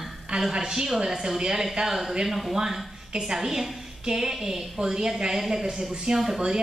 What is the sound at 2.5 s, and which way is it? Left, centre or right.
Speech, centre.